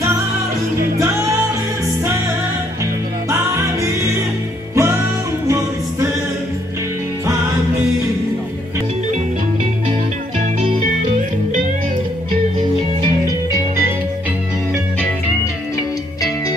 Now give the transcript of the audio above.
Darling, darling, stand by me. Whoa, whoa, stand by me.